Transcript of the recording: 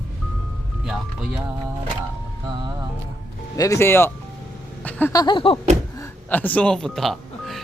야호야 나왔다. 내리세요. 아, 숨어붙다.